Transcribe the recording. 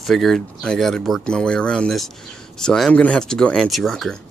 Figured I gotta work my way around this. So I am gonna have to go Antirocker.